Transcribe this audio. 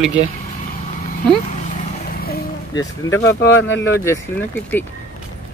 വിളിക്ക. ജസ്ലിന്റെ പാപ്പ വന്നല്ലോ, ജസ്ലിനെ കിട്ടി.